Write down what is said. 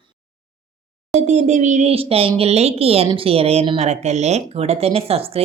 എന്റെ വീഡിയോ ഇഷ്ടമായെങ്കിൽ ലൈക്ക് ചെയ്യാനും ഷെയർ ചെയ്യാനും മറക്കല്ലേ. കൂടെ തന്നെ സബ്സ്ക്രൈബ്.